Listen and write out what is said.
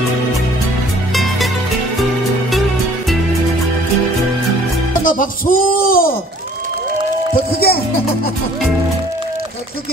박수! 더 크게! 더 크게.